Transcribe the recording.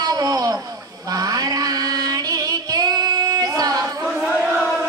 वो महारानी के।